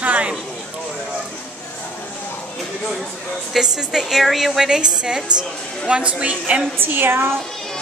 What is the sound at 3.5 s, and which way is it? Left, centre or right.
A woman's voice, centre.